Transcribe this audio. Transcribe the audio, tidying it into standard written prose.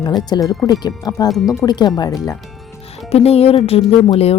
ചിലർ കുടിക്കും. അപ്പോൾ അതൊന്നും കുടിക്കാൻ പാടില്ല. പിന്നെ ഈ ഒരു ഡ്രിങ്ക്.